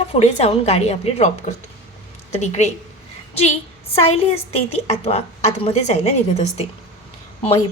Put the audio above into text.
पुढे जाऊन गाडी आपली ड्रॉप करतो. तर इकडे जी सायली असते ती आतमध्ये जायला निघत असते. मही.